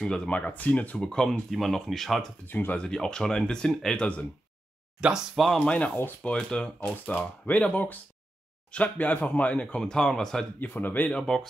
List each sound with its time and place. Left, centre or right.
0.0 s speech: centre
0.3 s speech: left
0.9 s speech: centre
1.5 s speech: centre
2.4 s speech: left
2.8 s speech: centre
5.0 s speech: centre
5.6 s speech: left
7.1 s speech: left
9.8 s speech: centre
10.6 s speech: left
11.1 s speech: centre